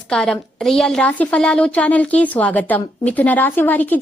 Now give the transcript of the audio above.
నమస్కారం. రియల్ రాశి ఫలాలు ఛానల్ కి స్వాగతం. మిథున రాశి వారికి.